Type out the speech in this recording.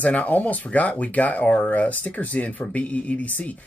And I almost forgot we got our stickers in from BEEDC.